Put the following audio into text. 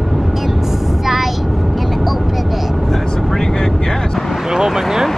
Inside and open it. That's a pretty good guess. You want to hold my hand?